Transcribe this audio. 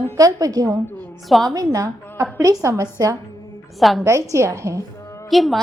संकल्प घेऊन स्वामींना आपली समस्या सांगायची आहे की.